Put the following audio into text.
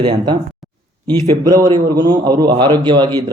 ಅಂತ. ಈ ಫೆಬ್ರವರಿವರೆಗೂ ಅವರು ಆರೋಗ್ಯವಾಗಿ ಇದ್ರ.